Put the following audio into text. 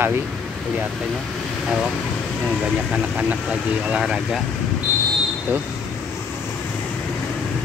Kali kelihatannya elok, banyak anak-anak lagi olahraga tuh.